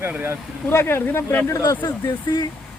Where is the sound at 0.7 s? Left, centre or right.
Left.